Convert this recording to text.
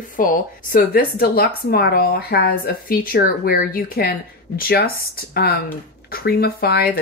Full. So this deluxe model has a feature where you can just creamify the